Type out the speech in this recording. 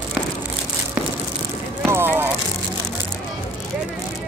Oh.